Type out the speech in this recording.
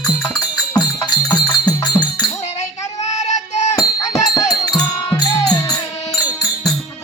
சூரரை கருவாரத்து கந்த பெருமாளே.